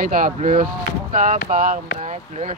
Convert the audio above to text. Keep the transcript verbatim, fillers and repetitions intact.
En plus. Tabarnak, le.